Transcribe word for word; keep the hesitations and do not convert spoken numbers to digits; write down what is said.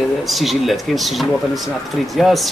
السجلات، كاين السجل الوطني للصناعة التقليدية.